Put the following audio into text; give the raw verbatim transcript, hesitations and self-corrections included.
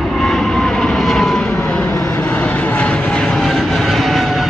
(no speech)